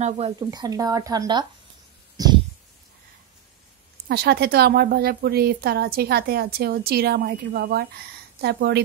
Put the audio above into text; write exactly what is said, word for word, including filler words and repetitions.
বানাবো একদম ঠান্ডা ঠান্ডা। আর সাথে তো আমার ভাজাপুরি ইফতার আছে, সাথে আছে ও চিরা মাইকের বাবার, তারপর।